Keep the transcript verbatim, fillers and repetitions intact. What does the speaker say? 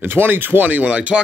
In twenty twenty, when I talked